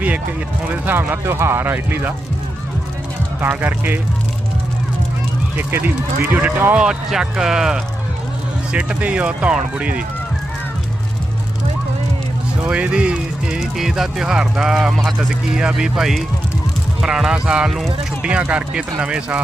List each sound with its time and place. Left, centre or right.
0.0 s speech: right
3.6 s speech: right
5.5 s speech: right
6.7 s speech: centre
12.6 s speech: centre